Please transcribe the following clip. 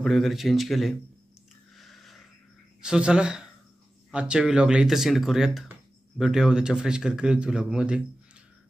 कपडे वगैरे चेंज केले. सो चला, आजच्या व्लॉगला इथं सेंड करूयात. भेटूया उद्याच्या फ्रेश करकरीत व्लॉगमध्ये.